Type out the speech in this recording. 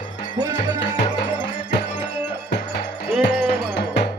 जय बाळू.